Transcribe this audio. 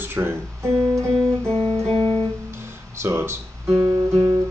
String. So it's.